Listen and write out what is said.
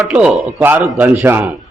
Car ధ్వంసం.